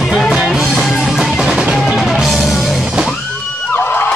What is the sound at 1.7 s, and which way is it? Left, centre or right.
Music, centre.